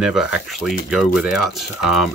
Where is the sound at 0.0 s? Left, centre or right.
Centre.